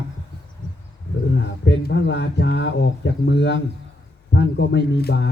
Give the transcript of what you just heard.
เป็นพระราชาออกจากเมือง ท่านก็ไม่มีบา